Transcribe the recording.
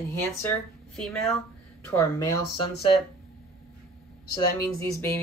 Enhancer female to our male Sunset. So that means these babies.